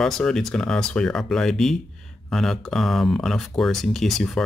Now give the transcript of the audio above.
Password, it's going to ask for your Apple ID, and of course, in case you